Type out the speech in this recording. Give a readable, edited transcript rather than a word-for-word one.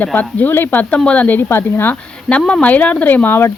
ஜூலை 19ஆம் தேதி பார்த்தீங்கன்னா நம்ம மயிலாடுதுறை மாவட்டத்தில்.